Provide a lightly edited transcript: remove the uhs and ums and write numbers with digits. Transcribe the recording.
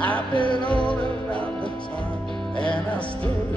I've been all around the town and I still.